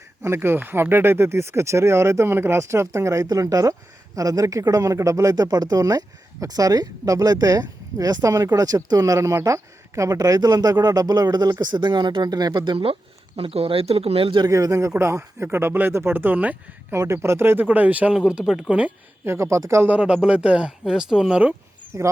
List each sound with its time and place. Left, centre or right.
0.2 s speech: right
11.6 s speech: right
14.2 s speech: right
14.4 s speech: right
16.9 s speech: right; by 18.1 s centre
18.3 s speech: centre
19.2 s speech: right
19.9 s speech: centre
21.9 s speech: right